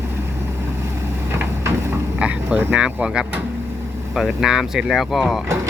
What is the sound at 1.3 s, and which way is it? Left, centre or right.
Vehicle, right.